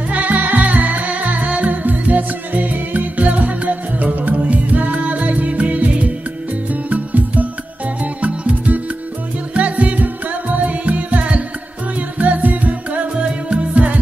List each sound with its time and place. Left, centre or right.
0.1 s music: right